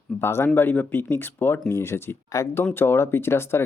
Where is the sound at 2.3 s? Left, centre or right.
Left.